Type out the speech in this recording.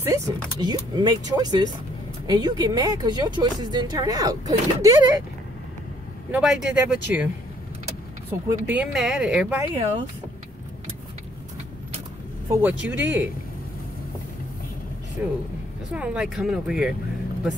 Decisions. You make choices and you get mad because your choices didn't turn out. Because you did it. Nobody did that but you. So quit being mad at everybody else for what you did. Shoot. That's why I don't like coming over here. But